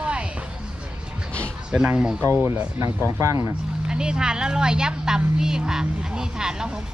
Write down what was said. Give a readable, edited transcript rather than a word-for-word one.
แต่นางหมองเก่าเหรอนางกองฟางนะ อันนี้ถาดละ100ย่ำต่ำพี่ค่ะ อันนี้ถาดละ